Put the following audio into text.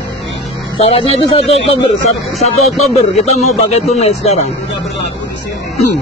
Syaratnya itu 1 Oktober, 1 Oktober kita mau pakai tunai sekarang. Udah berlaku di sini.